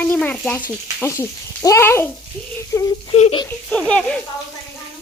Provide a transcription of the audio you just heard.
आणि मारते अशी अशी. ए!